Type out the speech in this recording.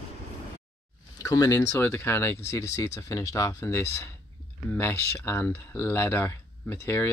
Coming inside the car now, you can see the seats are finished off in this mesh and leather material.